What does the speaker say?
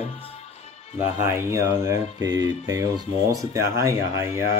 Da rainha, né? Que tem os monstros e tem a rainha. A rainha.